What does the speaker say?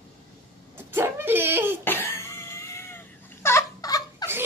بتعملي إيه؟